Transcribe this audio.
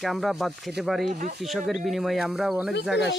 আমরা ভাত খেতে পারি। কৃষকের বিনিময়ে আমরা অনেক জায়গায়।